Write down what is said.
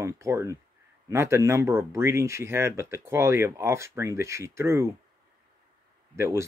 Important. Not the number of breeding she had, but the quality of offspring that she threw that was